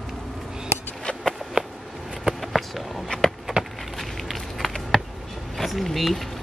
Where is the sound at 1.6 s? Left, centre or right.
Right.